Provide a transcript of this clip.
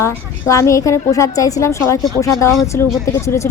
তো আমি এখানে প্রসাদ চাইছিলাম, সবাইকে প্রসাদ দেওয়া হচ্ছিলো উপর থেকে ছুঁড়ে ছুঁড়ে।